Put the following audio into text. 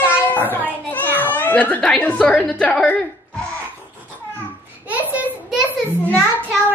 Dinosaur in the tower. That's a dinosaur in the tower? This is not tower.